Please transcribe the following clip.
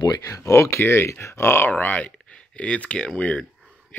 Boy. Okay. All right. It's getting weird.